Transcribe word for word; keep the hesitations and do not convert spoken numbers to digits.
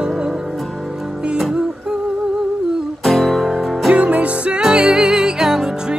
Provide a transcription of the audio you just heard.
You, you may say I'm a dreamer.